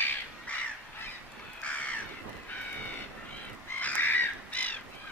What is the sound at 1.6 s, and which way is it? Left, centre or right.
Crow, left.